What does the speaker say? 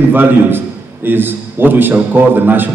Values is what we shall call the national.